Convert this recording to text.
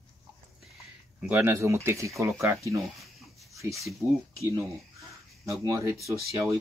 Agora nós vamos ter que colocar aqui no Facebook, em alguma rede social aí.